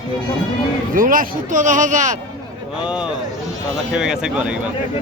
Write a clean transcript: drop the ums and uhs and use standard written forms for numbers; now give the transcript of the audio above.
জোড়া 17,000। ও চাচা খেপে গেছে একবারে এবার।